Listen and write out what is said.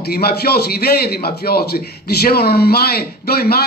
I mafiosi, i veri mafiosi, dicevano mai, noi mai.